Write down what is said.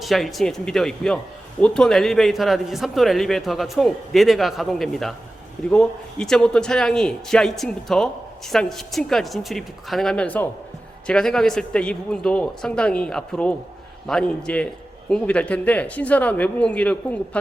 지하 1층에 준비되어 있고요. 5톤 엘리베이터라든지 3톤 엘리베이터가 총 4대가 가동됩니다. 그리고 2.5톤 차량이 지하 2층부터 지상 10층까지 진출입 가능하면서 제가 생각했을 때 이 부분도 상당히 앞으로 많이 이제 공급이 될 텐데 신선한 외부 공기를 공급한.